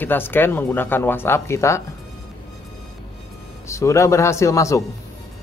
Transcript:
Kita scan menggunakan WhatsApp kita. Sudah berhasil masuk.